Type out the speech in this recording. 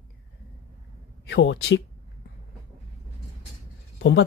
효칙. 본받.